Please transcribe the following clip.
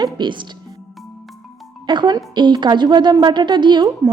Paste. এখন এই কাজু বাদাম বাটাটা দিয়েও।